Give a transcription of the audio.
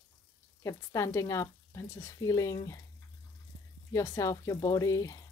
Kept standing up and just feeling yourself, your body.